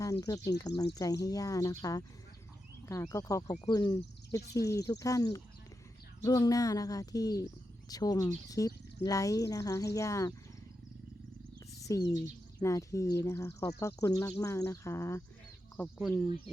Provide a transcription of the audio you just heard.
ท่านเพื่อเป็นกำลังใจให้ย่านะคะ ค่ะก็ขอขอบคุณ FC ทุกท่าน ล่วงหน้านะคะที่ชมคลิปไลค์นะคะ ให้ย่า 4 นาทีนะคะ ขอบพระคุณมาก ๆ นะคะ ขอบคุณ